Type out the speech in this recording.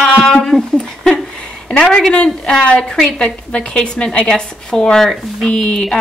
And now we're gonna create the casement, I guess, for the